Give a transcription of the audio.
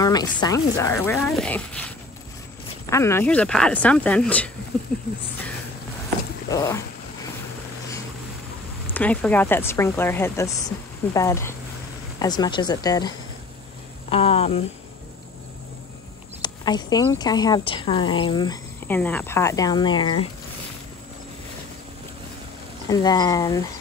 Where my signs are. Where are they? I don't know. Here's a pot of something. Oh. I forgot that sprinkler hit this bed as much as it did. I think I have thyme in that pot down there. And then